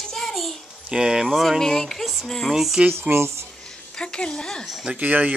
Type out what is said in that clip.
Daddy. Good morning. Say Merry Christmas. Merry Christmas. Parker, look. Look at all your